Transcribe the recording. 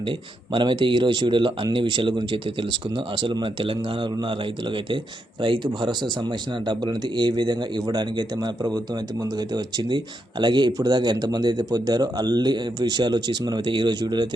మనమైతే ఈ రోజు వీడియోలో అన్ని విషయాల గురించి అయితే తెలుసుకుందాం. అసలు మన తెలంగాణలో ఉన్న రైతులకైతే రైతు భరోసా సంబంధించిన డబ్బులు అనేది ఏ విధంగా ఇవ్వడానికి అయితే మన ప్రభుత్వం అయితే ముందుకైతే వచ్చింది. అలాగే ఇప్పుడు దాకా ఎంతమంది అయితే పొందారో అన్ని విషయాలు వచ్చేసి మనం అయితే ఈ రోజు వీడియోలో అయితే.